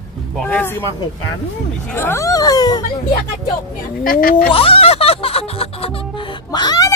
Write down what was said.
บอกให้ซื้อมา6 อันไม่เชื่อ มันเลียกระจกเนี่ย ว้า มา